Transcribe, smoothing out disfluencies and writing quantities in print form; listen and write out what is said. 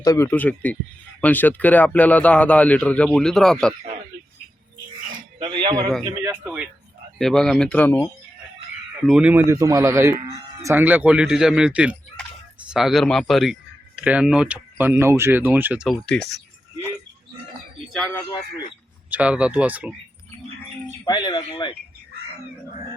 भेटू शकते, पण शेतकरी आपल्याला 10-10 लिटरच्या बोलीत राहतात. तर या वरात कमी जास्त होईल. हे बघा मित्रांनो, लोणीमध्ये तुम्हाला काही चांगल्या क्वालिटीच्या मिळतील. सागर मापारी, 9356900234. ही चार दात वासरू आहे. चार दात वासरू. पहिल्या दाताला आहे.